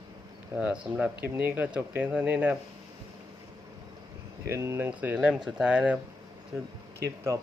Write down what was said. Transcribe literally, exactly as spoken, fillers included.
ก็สำหรับคลิปนี้ก็จบเพียงเท่านี้นะครับ เป็นหนังสือเล่มสุดท้ายนะครับ คลิปต่อ